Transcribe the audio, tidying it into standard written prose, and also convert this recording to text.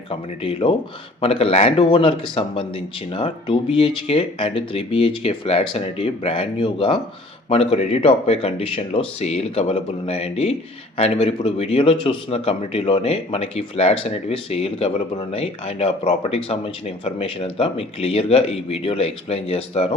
కమ్యూనిటీలో మనకు ల్యాండ్ ఓనర్కి సంబంధించిన 2 BHK and 3 BHK flats అనేటివి బ్రాండ్ న్యూగా మనకు ready to occupy కండిషన్లో సేల్కి అవైలబుల్ ఉన్నాయండి. అండ్ మీరు ఇప్పుడు వీడియోలో చూస్తున్న కమ్యూనిటీలోనే మనకి ఫ్లాట్స్ అనేటివి సేల్కి అవైలబుల్ ఉన్నాయి. అండ్ ఆ ప్రాపర్టీకి సంబంధించిన ఇన్ఫర్మేషన్ అంతా మీకు క్లియర్గా ఈ వీడియోలో ఎక్స్ప్లెయిన్ చేస్తాను.